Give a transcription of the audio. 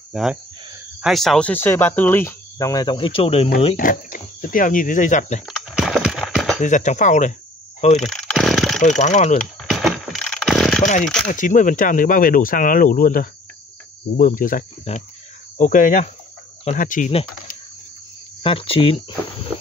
Đấy. 26cc 34 ly, dòng này dòng Echo đời mới. Tiếp theo nhìn thấy dây giật này. Dây giật trắng phau này, hơi này. Hơi quá ngon luôn. Con này thì chắc là 90% thì bác về đổ xăng nó lổ luôn thôi. Cú bơm chưa rách. Đấy. Ok nhá. Con H9 này. H9.